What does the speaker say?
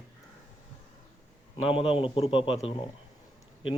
நாம் தான் அவங்கள பொறுப்பாக பார்த்துக்கணும்.